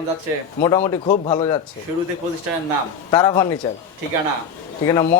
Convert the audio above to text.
যাচ্ছে? মোটামুটি খুব ভালো যাচ্ছে। শুরুতে প্রতিষ্ঠানের নাম? তারা ফার্নিচার। ঠিকানা? ঠিকানা।